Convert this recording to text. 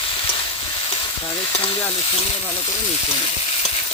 শাকের সঙ্গে আলুর সঙ্গে ভালো করে মিশিয়ে নেব।